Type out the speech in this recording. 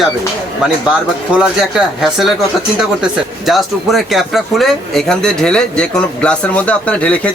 যাবে। মানে বারবার খোলার যে একটা হ্যাসেলের কথা চিন্তা করতেছেন, জাস্ট উপরে ক্যাপটা খুলে এখান দিয়ে ঢেলে যে কোনো গ্লাসের মধ্যে আপনারা ঢেলে খেতে।